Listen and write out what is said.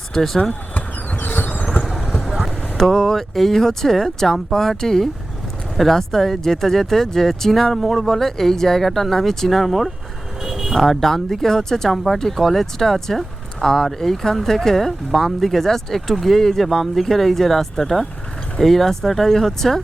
Station. তো এই হচ্ছে চাম্পাহাটি রাস্তায় যেতে যেতে যে চিনার মোড় বলে, এই জায়গাটার নামই চিনার মোড়। আর ডান দিকে হচ্ছে চাম্পাহাটি কলেজটা আছে। আর এইখান থেকে বাম দিকে জাস্ট একটু গিয়ে এই যে বাম দিকের এই যে রাস্তাটা, এই রাস্তাটাই হচ্ছে